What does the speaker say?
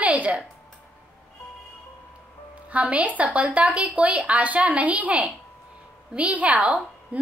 Leisure. हमें सफलता की कोई आशा नहीं है। We have.